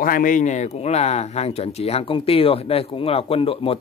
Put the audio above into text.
20 inch này cũng là hàng chuẩn chỉ hàng công ty rồi. Đây cũng là quân đội.